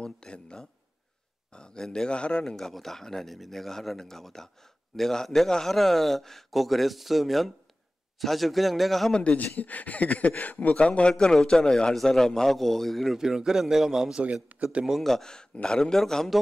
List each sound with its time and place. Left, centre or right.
0.0 s a man's voice: centre
2.5 s a man's voice: centre
9.1 s a man's voice: centre
9.4 s speech: left
10.7 s a man's voice: left; by 13.2 s centre
13.2 s speech: centre
14.2 s speech: right
14.9 s a man's voice: centre